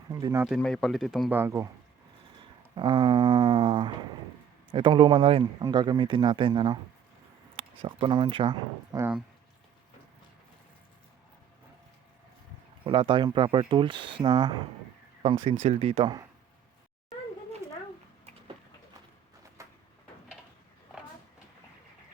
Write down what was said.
Hindi natin maipalit itong bago. Itong luma na rin ang gagamitin natin, ano. Sakto naman siya. Ayan. Wala tayong proper tools na pang sinsil dito. Ganun lang.